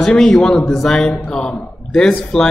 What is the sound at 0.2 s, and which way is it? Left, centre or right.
A man's voice, centre.